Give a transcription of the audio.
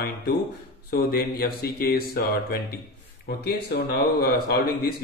0.2. So then FCK is 20. Okay, so now solving this,